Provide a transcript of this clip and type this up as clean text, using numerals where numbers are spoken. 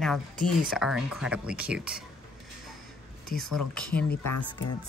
Now these are incredibly cute. These little candy baskets.